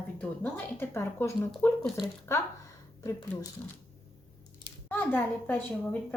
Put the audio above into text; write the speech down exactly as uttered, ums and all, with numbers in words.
Від одного, і тепер кожну кульку злегка приплюсну. Ну а далі печиво відправляємо.